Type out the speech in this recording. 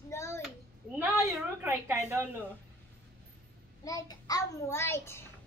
No. Now you look like I don't know. Like I'm white.